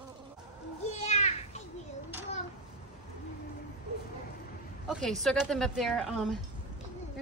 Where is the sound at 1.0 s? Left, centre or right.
Centre.